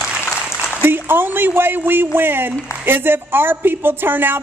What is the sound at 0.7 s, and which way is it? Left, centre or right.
A woman's voice, right.